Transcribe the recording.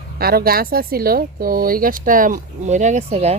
আরো গাছ আছিল, তো ওই গাছটা মরে গেছে গা।